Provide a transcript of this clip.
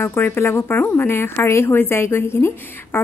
কৰি পেলাব পাৰোঁ, মানে সাৰেই হৈ যায়গৈ সেইখিনি।